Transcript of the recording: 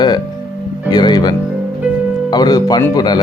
இறைவன் அவரது பண்பு.